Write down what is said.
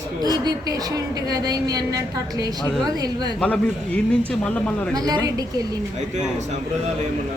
TB patient కదా ఈమె అన్నట్టు అట్లా వేసిరో తెలియదు. మళ్ళీ మీరు ఈ నుంచి మళ్ళీ మల్లారెడ్డికి వెళ్ళిన. అయితే సాంప్రదాయాలు ఏమన్నా?